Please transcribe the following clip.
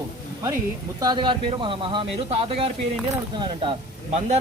మరి ముత్తాత గారి పేరు మహామేరు, తాతగారి పేరు ఏంటి అని అడుగుతున్నారంట. మందర.